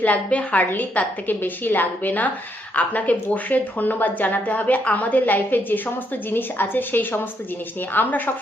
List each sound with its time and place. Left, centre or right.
0.0 s a woman's voice: left